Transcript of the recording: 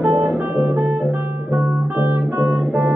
(no speech)